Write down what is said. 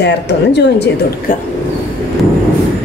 ചേർത്തൊന്ന് join ചെയ്ത് കൊടുക്കുക.